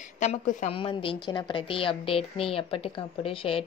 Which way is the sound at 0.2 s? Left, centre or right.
Left.